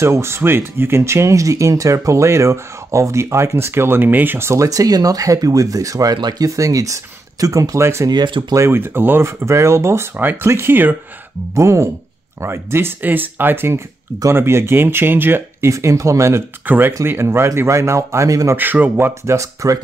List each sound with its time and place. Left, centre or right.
0.0 s speech: right
4.6 s speech: right
8.1 s speech: right
8.5 s speech: right
10.1 s speech: right
11.5 s speech: right
15.7 s speech: right
16.6 s speech: right
17.0 s speech: right
18.6 s speech: right
19.3 s speech: right